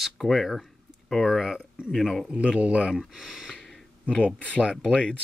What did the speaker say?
Square or you know, little flat blades.